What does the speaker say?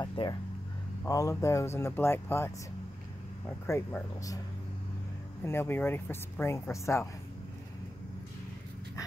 There. All of those in the black pots are crape myrtles. And they'll be ready for spring for sale.